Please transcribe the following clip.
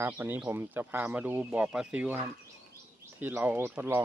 ครับวันนี้ผมจะพามาดูบ่อปลาซิวครับ ที่เราทดลอง